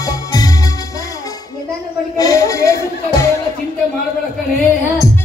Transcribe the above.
ನಿಧಾನ ಕೊಡಿ. ದೇಶದ ಕಡೆ ಎಲ್ಲ ಚಿಂತೆ ಮಾಡಬೇಡ ಕಣೆ.